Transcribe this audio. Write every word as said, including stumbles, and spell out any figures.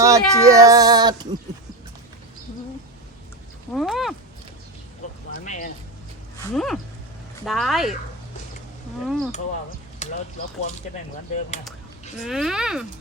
เชียร์ อืม หวานไหมแอน อืมได้อืม เพราะว่าเราเรากลัวมันจะไม่เหมือนเดิมไง อืม